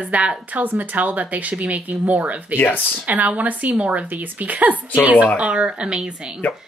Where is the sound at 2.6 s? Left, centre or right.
Left.